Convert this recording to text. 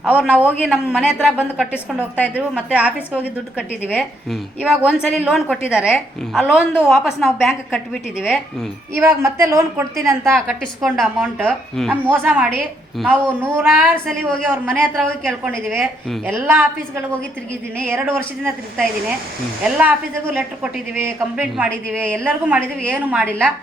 ಅವ್ರು ನಾವು ಹೋಗಿ ನಮ್ಮ ಮನೆ ಹತ್ರ ಬಂದು ಕಟ್ಟಿಸ್ಕೊಂಡು ಹೋಗ್ತಾ ಇದ್ರು. ಮತ್ತೆ ಆಫೀಸ್ಗೆ ಹೋಗಿ ದುಡ್ಡು ಕಟ್ಟಿದ್ದೀವಿ. ಇವಾಗ ಒಂದ್ಸಲಿ ಲೋನ್ ಕೊಟ್ಟಿದ್ದಾರೆ. ಆ ಲೋನ್ದು ವಾಪಸ್ ನಾವು ಬ್ಯಾಂಕ್ ಕಟ್ಬಿಟ್ಟಿದ್ದೀವಿ. ಇವಾಗ ಮತ್ತೆ ಲೋನ್ ಕೊಡ್ತೀನಿ ಅಂತ ಕಟ್ಟಿಸ್ಕೊಂಡು ಅಮೌಂಟ್ ನಮ್ಗೆ ಮೋಸ ಮಾಡಿ, ನಾವು ನೂರಾರು ಸಲ ಹೋಗಿ ಅವ್ರ ಮನೆ ಹತ್ರ ಹೋಗಿ ಕೇಳ್ಕೊಂಡಿದೀವಿ. ಎಲ್ಲ ಆಫೀಸ್ಗಳಿಗೆ ಹೋಗಿ ತಿರುಗಿದ್ದೀನಿ. 2 ವರ್ಷದಿಂದ ತಿರುಗ್ತಾ ಇದ್ದೀನಿ. ಎಲ್ಲ ಆಫೀಸಿಗೂ ಲೆಟ್ರ್ ಕೊಟ್ಟಿದ್ದೀವಿ, ಕಂಪ್ಲೇಂಟ್ ಮಾಡಿದ್ದೀವಿ, ಎಲ್ಲರಿಗೂ ಮಾಡಿದ್ದೀವಿ, ಏನು ಮಾಡಿಲ್ಲ.